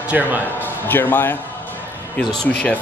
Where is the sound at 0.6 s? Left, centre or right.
Left.